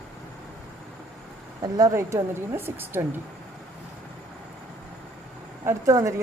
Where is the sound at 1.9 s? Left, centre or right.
Right.